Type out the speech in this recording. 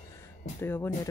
또 요번에.